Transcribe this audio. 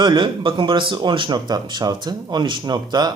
Bölü, bakın burası 13.66. 13.